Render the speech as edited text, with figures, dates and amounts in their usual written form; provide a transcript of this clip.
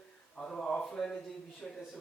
অথবা অফলাইনে যে বিষয়টা আছে।